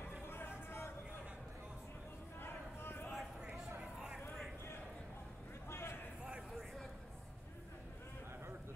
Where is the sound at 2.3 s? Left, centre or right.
Left.